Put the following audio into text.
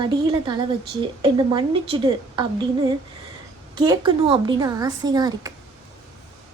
மடியில் தலை வச்சு என்னை மன்னிச்சிடு அப்படின்னு கேட்கணும் அப்படின்னு ஆசையாக இருக்குது.